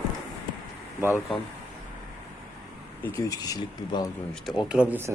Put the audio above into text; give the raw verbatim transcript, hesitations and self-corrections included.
Balkon. iki üç kişilik bir balkon işte. Oturabilirsiniz.